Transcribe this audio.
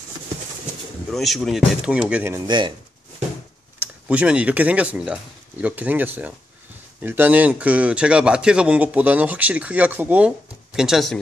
이런 식으로 이제 네 통이 오게 되는데 보시면 이렇게 생겼습니다. 이렇게 생겼어요. 일단은 그 제가 마트에서 본 것보다는 확실히 크기가 크고 괜찮습니다.